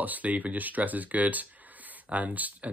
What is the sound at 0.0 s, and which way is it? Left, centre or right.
Speech, right.